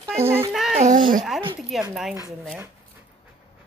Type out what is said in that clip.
Find that 9. I don't think you have nines in there.